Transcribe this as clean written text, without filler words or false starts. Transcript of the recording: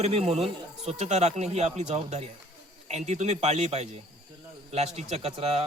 प्रेमी म्हणून स्वच्छता राखणे ही आपली जबाबदारी आहे आणि ती तुम्ही पाळली पाहिजे. प्लास्टिकचा कचरा.